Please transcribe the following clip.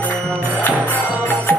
(no speech)